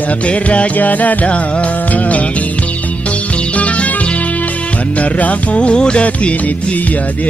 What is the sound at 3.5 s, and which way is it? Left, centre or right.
Music, left.